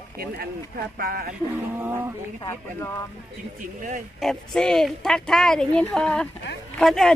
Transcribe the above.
เห็นอันผ้าป่าอัน องค์วิจิตรอันจริงๆ เลย เอฟซีทักทายได้ยินบ่ เพิ่นเอิ้น